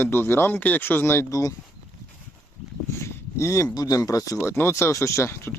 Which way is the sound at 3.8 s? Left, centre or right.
Left.